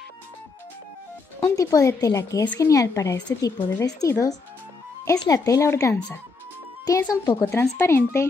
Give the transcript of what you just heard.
Un tipo de tela que es genial para este tipo de vestidos es la tela organza, que es un poco transparente.